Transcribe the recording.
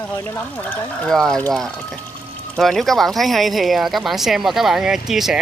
Hơi nó nóng rồi nó cháy. Rồi rồi, ok. Rồi nếu các bạn thấy hay thì các bạn xem và các bạn chia sẻ.